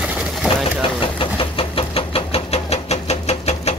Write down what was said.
ما شاء الله.